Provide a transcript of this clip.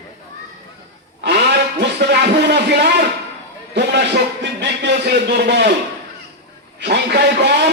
আর মুস্তাযআফুনা feel আরদ, তোমরা শক্তির দিক দিয়ে ছিলে দুর্বল, সংখ্যায় কম।